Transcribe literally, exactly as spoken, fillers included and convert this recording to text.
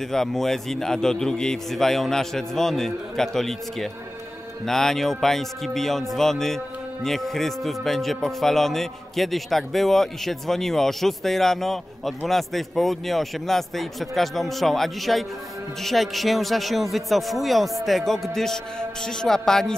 Wzywa muezin, a do drugiej wzywają nasze dzwony katolickie. Na anioł pański biją dzwony, niech Chrystus będzie pochwalony. Kiedyś tak było i się dzwoniło o szóstej rano, o dwunastej w południe, o osiemnastej i przed każdą mszą. A dzisiaj, dzisiaj księża się wycofują z tego, gdyż przyszła pani